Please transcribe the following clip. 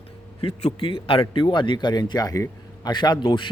ही चुकी RTO अधिकाऱ्यांची आहे. अशा दोषी.